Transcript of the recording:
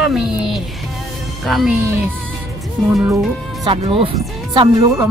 ก็มี moonroof sunroof sunroof.